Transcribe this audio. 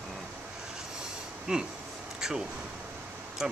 Cool.